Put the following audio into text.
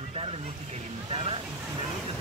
Disfrutar de música ilimitada y sin anuncios.